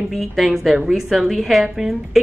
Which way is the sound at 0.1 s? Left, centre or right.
Centre.